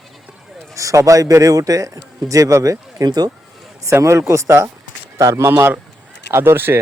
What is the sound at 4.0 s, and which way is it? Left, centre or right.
Speech, right.